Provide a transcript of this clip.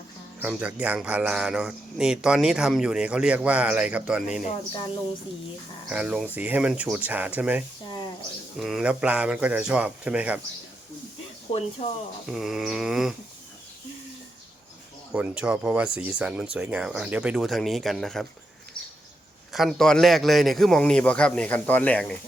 ทำจากยางพาราเนาะนี่ตอนนี้ทำอยู่นี่เขาเรียกว่าอะไรครับตอนนี้นี่ ตอนการลงสีค่ะ การลงสีให้มันฉูดฉาดใช่ไหม ใช่ แล้วปลามันก็จะชอบใช่ไหมครับ คนชอบ คนชอบเพราะว่าสีสันมันสวยงามอ่ะเดี๋ยวไปดูทางนี้กันนะครับ ขั้นตอนแรกเลยเนี่ยคือมองนี่บ่ครับนี่ขั้นตอนแรกนี่